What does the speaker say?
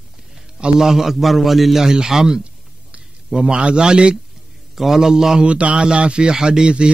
الله أكبر ولله الحمد. ومع ذلك قال الله تعالى في حديثه.